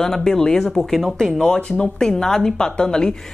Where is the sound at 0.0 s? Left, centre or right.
Centre.